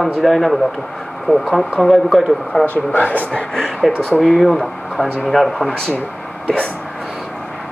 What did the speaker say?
時代なのだと、こう感慨深いというか悲しいというかですね、そういうような感じになる話です。